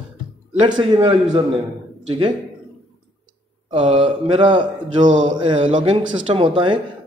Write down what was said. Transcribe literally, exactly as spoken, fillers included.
Let's say ये मेरा user name है, ठीक है। आ, मेरा जो लॉगिन सिस्टम होता है।